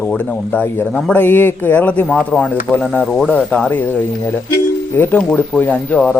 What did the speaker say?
റോഡിന് ഉണ്ടാകില്ല. നമ്മുടെ ഈ കേരളത്തിൽ മാത്രമാണ് ഇതുപോലെ തന്നെ റോഡ് ടാർ ചെയ്ത് കഴിഞ്ഞ് കഴിഞ്ഞാൽ ഏറ്റവും കൂടിപ്പോയി 5 6.